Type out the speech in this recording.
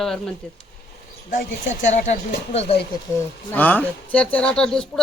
म्हणतात. दायते 4-4 8-8 दिवस पुढंच दायते. हा? 4-4 8-8 दिवस पुढं.